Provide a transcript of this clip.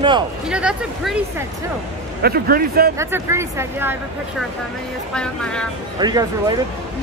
No. You know, that's what Gritty said too. That's what Gritty said? That's what Gritty said. Yeah, I have a picture of him and he was playing with my hair. Are you guys related?